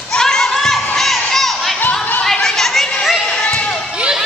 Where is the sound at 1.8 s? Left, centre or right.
Left.